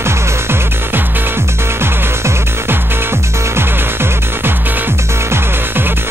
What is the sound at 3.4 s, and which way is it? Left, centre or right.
Music, right.